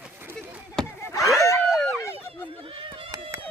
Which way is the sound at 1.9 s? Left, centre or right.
Left.